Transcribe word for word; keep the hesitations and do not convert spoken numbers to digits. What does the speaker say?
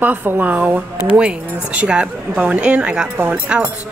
Buffalo wings. She got bone in, I got bone out.